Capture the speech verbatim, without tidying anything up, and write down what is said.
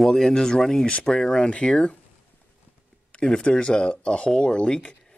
While the engine's running, you spray around here, and if there's a, a hole or a leak,